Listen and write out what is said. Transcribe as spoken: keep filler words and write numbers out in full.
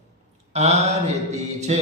આ રેતી છે.